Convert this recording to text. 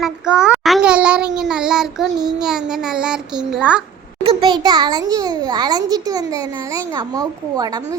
வணக்கம். நாங்கள் எல்லாரும் இங்கே நல்லா இருக்கோம். நீங்கள் அங்கே நல்லா இருக்கீங்களா? போயிட்டு அலைஞ்சிட்டு வந்ததுனால எங்கள் அம்மாவுக்கு உடம்பு.